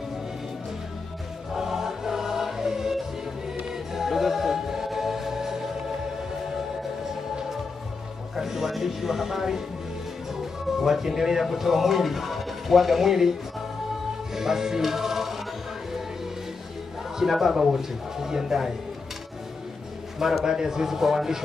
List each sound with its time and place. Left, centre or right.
1.5 s music: centre
8.4 s music: centre
10.3 s speech: centre
14.3 s music: centre
17.2 s speech: centre
20.2 s speech: centre